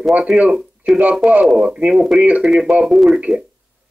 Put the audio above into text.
Смотрел Чудопалова, к нему приехали бабульки.